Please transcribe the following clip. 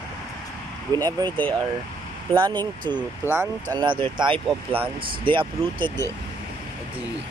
Whenever they are planning to plant another type of plants, they uprooted the